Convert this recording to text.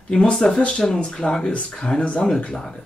Die Musterfeststellungsklage ist keine Sammelklage.